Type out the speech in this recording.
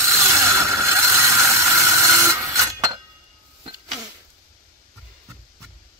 (no speech)